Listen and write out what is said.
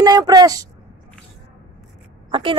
Na yung fresh. Akin.